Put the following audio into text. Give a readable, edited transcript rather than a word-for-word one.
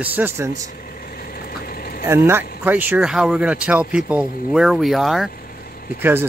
Assistance, and not quite sure how we're going to tell people where we are because